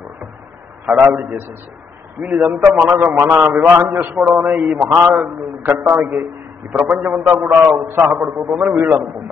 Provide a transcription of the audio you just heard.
హడావిడి చేసేసి వీళ్ళు ఇదంతా మన వివాహం చేసుకోవడం అనే ఈ మహాఘట్టానికి ఈ ప్రపంచమంతా కూడా ఉత్సాహపడిపోతుందని వీళ్ళు అనుకుంటారు.